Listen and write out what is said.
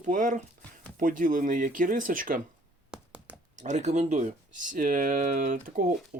Пуер, поділений як і рисочка. Рекомендую. Такого.